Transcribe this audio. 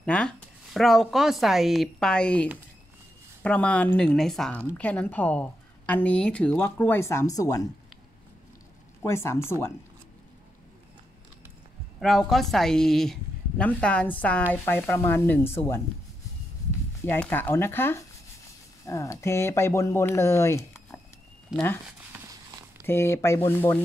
นะเราก็ใส่ไป ประมาณ1 ใน 3แค่นั้นพออันนี้ถือว่ากล้วย3ส่วน กล้วย3ส่วน เราก็ใส่ น้ำตาลทรายไปประมาณ1ส่วน ยายกะเอานะคะ เทไปบนๆเลย นะ เทไปบนๆ